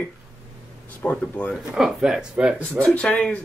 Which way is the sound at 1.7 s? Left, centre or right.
Centre.